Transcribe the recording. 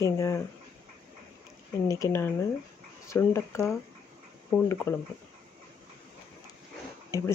இன்றைக்கி நான் சுண்டக்காய் பூண்டு குழம்பு எப்படி.